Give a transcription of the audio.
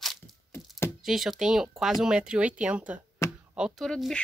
Gente, eu tenho quase 1,80 m. A altura do bicho.